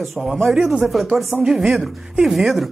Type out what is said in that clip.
Pessoal, a maioria dos refletores são de vidro, e vidro